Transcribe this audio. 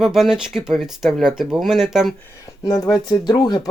Баночки повідставляти, бо у мене там на 22.